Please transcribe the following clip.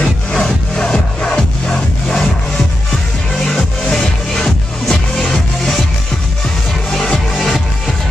(no speech)